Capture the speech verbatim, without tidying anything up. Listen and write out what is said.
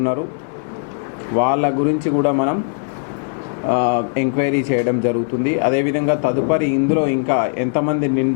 ఉన్నారు. వాళ్ళ గురించి కూడా మనం ఎంక్వైరీ చేయడం జరుగుతుంది. అదేవిధంగా తదుపరి ఇందులో ఇంకా ఎంతమంది.